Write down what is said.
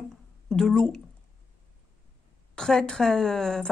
De l'eau. Très, très...